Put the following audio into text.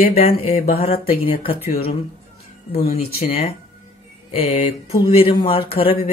Ben baharat da yine katıyorum bunun içine. Pul biberim var, karabiber.